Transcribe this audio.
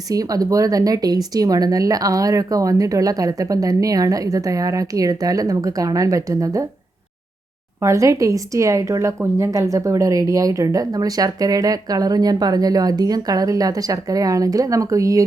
ഈസിയും അതുപോലെ തന്നെ ടേസ്റ്റിയുമാണ്. നല്ല ആരൊക്കെ വന്നിട്ടുള്ള കലത്തപ്പം തന്നെയാണ് ഇത് തയ്യാറാക്കി എടുത്താൽ നമുക്ക് കാണാൻ പറ്റുന്നത്. വളരെ ടേസ്റ്റി ആയിട്ടുള്ള കുഞ്ഞൻ കലത്തപ്പം ഇവിടെ റെഡി ആയിട്ടുണ്ട്. നമ്മൾ ശർക്കരയുടെ കളറ് ഞാൻ പറഞ്ഞല്ലോ, അധികം കളറില്ലാത്ത ശർക്കരയാണെങ്കിൽ നമുക്ക് ഈ